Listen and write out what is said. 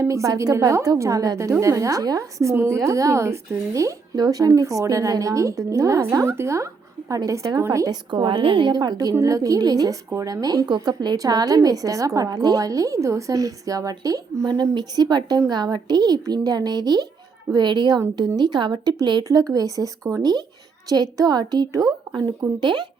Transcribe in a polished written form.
బరక బరక చాలా ఉండద్దు, మంచిగా స్మూత్గా వస్తుంది. దోశ మిక్స్ పౌడర్ అనేది ఉంటుందో అలా స్మూత్గా మెత్తగా పట్టేసుకోవాలి. ఇలా పట్టుకున్న గిన్నెలోకి వేసేసుకోవడమే. ఇంకొక ప్లేట్ చాలా మెత్తగా పట్టుకోవాలి దోశ మిక్స్ కాబట్టి. మనం మిక్సీ పట్టాం కాబట్టి ఈ పిండి అనేది వేడిగా ఉంటుంది కాబట్టి ప్లేట్లోకి వేసేసుకొని చేత్తో అటు ఇటు అనుకుంటే.